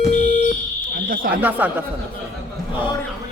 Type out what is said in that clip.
안 땄어. 안 땄어, 안 땄어, 안 땄어. 어.